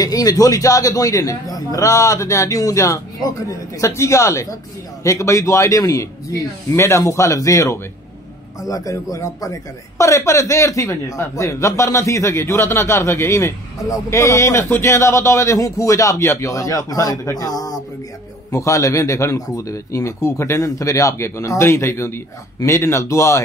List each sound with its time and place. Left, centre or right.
0.0 s a man's voice: left
18.5 s a man's voice: left